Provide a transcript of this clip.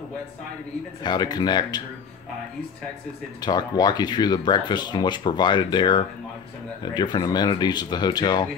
How to connect, walk you through the breakfast and what's provided there, different amenities of the hotel.